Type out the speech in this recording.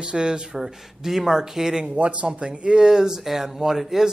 For demarcating what something is and what it